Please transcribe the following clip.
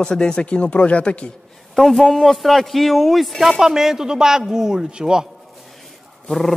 Procedência aqui no projeto aqui. Então vamos mostrar aqui o escapamento do bagulho, tio, ó.